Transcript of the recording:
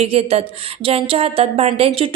घेतात. ज्यांच्या हातात भांड्यांची.